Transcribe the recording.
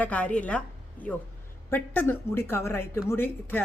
കാര്യമില്ല. അയ്യോ, പെട്ടെന്ന് മുടി കവറായിക്കും. മുടി.